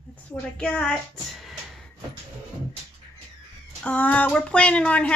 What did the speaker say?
That's what I got. We're planning on